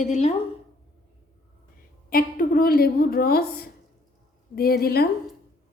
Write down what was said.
দিলাম। এক টুকরো লেবুর রস দিয়ে দিলাম।